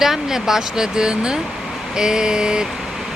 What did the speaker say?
Depremle başladığını.